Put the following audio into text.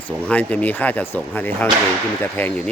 ส่งให้จะมีค่าจัดส่งให้เท่านั้นเองที่มันจะแพงอยู่